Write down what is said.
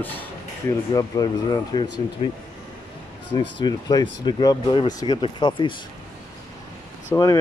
A few of the Grab drivers around here seem to be. Seems to be the place for the Grab drivers to get their coffees. So anyway.